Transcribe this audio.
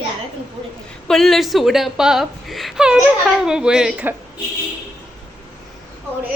এখন পড়ে থাকি। বললে সোডা পাপ হবে খাবো। ওরে।